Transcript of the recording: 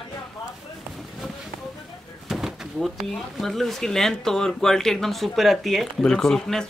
बहुत ही मतलब इसकी लेंथ और क्वालिटी एकदम सुपर आती है, एकदम बिल्कुल। सॉफ्टनेस।